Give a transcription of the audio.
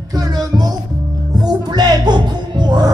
Que le mot vous plaît beaucoup moins.